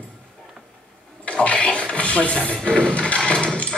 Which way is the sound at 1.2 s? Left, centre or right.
Left.